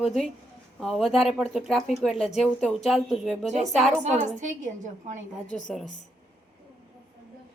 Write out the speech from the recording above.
બધું વધારે પડતું ટ્રાફિક હોય એટલે જેવું તેવું ચાલતું જ હોય બધું, સારું પણ હોય. સરસ થઈ ગયા ને જો કણી. હા, જો સરસ.